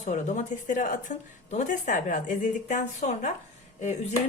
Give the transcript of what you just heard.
Sonra domatesleri atın. Domatesler biraz ezildikten sonra üzerine